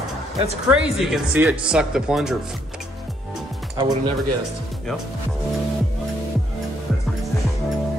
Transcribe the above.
That's crazy. You can see it suck the plunger. I would have never guessed. Yep. That's pretty sick.